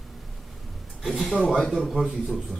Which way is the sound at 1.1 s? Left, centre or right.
Centre.